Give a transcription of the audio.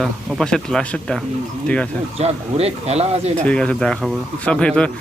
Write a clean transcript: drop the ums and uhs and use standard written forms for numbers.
ও পাশে লাস্টেরটা, ঠিক আছে। যা ঘুরে খেলা আছে এটা। ঠিক আছে, দেখাবো সব ভেতর।